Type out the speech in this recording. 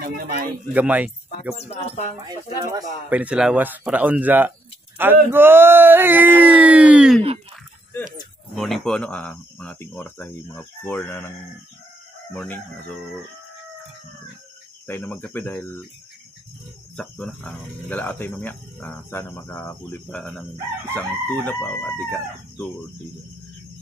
Gamay. Painit sa lawas para unza. Agoy! Morning po, ano, mga ating oras ay mga 4 na ng morning. So tayo na magkape dahil sakto na. Gala tayo mamaya. Sana makahuli pa ng isang tuna pa o atika 2 or 3.